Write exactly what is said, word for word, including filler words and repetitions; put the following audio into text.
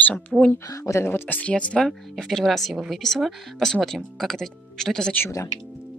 Шампунь, вот это вот средство. Я в первый раз его выписала. Посмотрим, как это, что это за чудо.